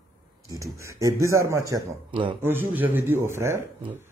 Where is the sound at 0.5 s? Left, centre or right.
Centre.